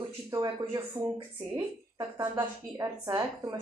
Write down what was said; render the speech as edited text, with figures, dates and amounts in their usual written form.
Určitou jakože funkci, tak tam dáš IRC, k tomu.